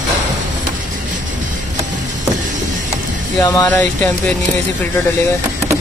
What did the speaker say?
ये हमारा इस टाइम पे new AC filter डलेगा।